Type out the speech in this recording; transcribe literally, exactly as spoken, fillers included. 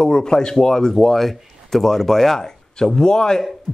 We'll replace y with y divided by a. So y